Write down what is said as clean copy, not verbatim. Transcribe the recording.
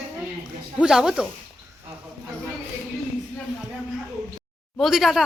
যাবো তো। বৌদি টাটা।